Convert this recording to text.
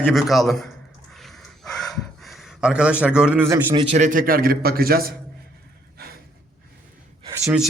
Gibi kaldım. Arkadaşlar, gördünüz değil mi? Şimdi içeriye tekrar girip bakacağız. Şimdi.